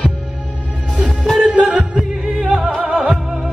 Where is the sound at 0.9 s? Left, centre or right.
Centre.